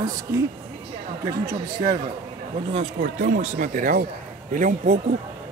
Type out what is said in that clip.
Mas que o que a gente observa quando nós cortamos esse material, ele é um pouco